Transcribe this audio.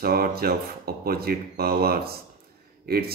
Surge of opposite powers. Its